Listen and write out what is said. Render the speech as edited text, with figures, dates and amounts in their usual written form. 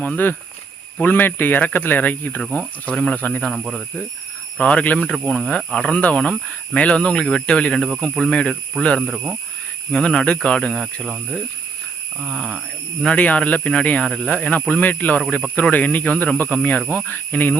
வந்து புல்மேட்டு இறக்கத்தில் இறக்கிட்டு இருக்கோம். சபரிமலை சன்னிதானம் போகிறதுக்கு ஒரு 6 கிலோமீட்டர் போகணுங்க. அடர்ந்த வனம். மேலே வந்து உங்களுக்கு வெட்ட வெளி, ரெண்டு பக்கம் புல்மேடு புல் இறந்துருக்கும். இங்கே வந்து நடு காடுங்க. ஆக்சுவலாக வந்து முன்னாடி யாரும் இல்லை, பின்னாடியும் யாரும் இல்லை. ஏன்னா புல்மேட்டில் வரக்கூடிய பக்தரோட எண்ணிக்கை வந்து ரொம்ப கம்மியாக இருக்கும். இன்றைக்கி.